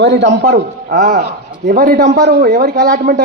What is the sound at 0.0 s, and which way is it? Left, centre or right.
Speech, right.